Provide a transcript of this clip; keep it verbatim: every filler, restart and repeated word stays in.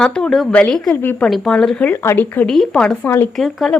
அத்தோடு வலய கல்வி பணிப்பாளர்கள் அடிக்கடி பாடசாலைக்கு கள.